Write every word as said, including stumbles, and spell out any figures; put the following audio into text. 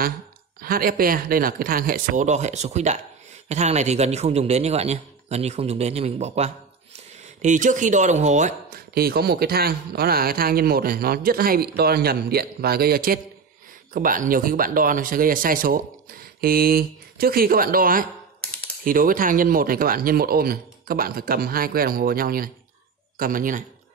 hát ép pê, đây là cái thang hệ số đo hệ số khuếch đại. Cái thang này thì gần như không dùng đến nha các bạn nhé, gần như không dùng đến thì mình bỏ qua. Thì trước khi đo đồng hồ ấy thì có một cái thang, đó là cái thang nhân một này, nó rất hay bị đo nhầm điện và gây ra chết. Các bạn nhiều khi các bạn đo nó sẽ gây ra sai số. Thì trước khi các bạn đo ấy thì đối với thang nhân một này, các bạn nhân một ôm này, các bạn phải cầm hai que đồng hồ vào nhau như này, cầm vào như này.